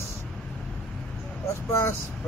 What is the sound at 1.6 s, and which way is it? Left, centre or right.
Speech, left.